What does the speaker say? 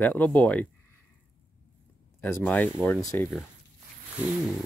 That little boy as my Lord and Savior. Ooh.